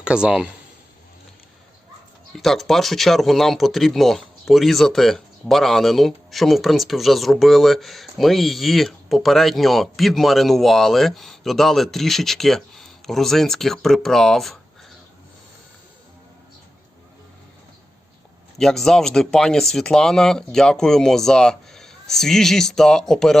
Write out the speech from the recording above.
Казан. І так, в першу чергу нам потрібно порізати баранину, що ми, в принципі, вже зробили. Ми її попередньо підмаринували, додали трішечки грузинських приправ. Як завжди, пані Світлана, дякуємо за свіжість та оперативність.